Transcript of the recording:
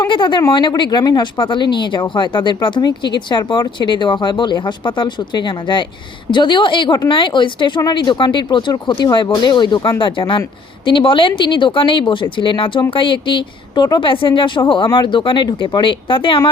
সঙ্গে তাদের ময়নাগুড়ি গ্রামীণ হাসপাতালে নিয়ে যাওয়া হয়। তাদের প্রাথমিক চিকিৎসার পর ছেড়ে দেওয়া হয় বলে হাসপাতাল সূত্রে জানা যায়। যদিও এই ঘটনায় ওই স্টেশনারি দোকানটির প্রচুর ক্ষতি হয় বলে ওই দোকানদার জানান। তিনি বলেন, তিনি দোকানেই বসেছিলেন, আচমকাই একটি টোটো প্যাসেঞ্জার সহ আমার দোকানে ঢুকে পড়ে। তাতে আমার